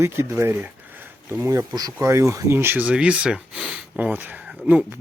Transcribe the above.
Великі двері. Тому я пошукаю інші завіси. От. Ну,